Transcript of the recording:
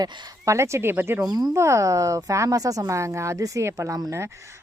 பழச்செடியை பற்றி ரொம்ப ஃபேமஸாக சொன்னாங்க, அதிசய பழம்னு.